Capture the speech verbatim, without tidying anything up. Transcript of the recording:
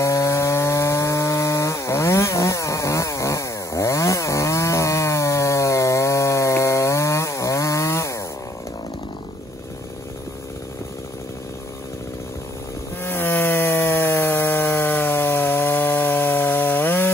(no speech)